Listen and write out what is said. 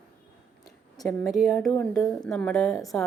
ചെമ്മരിയാട് കൊണ്ട് നമ്മുടെ.